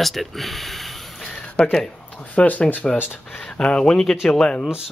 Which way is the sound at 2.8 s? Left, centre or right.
Centre.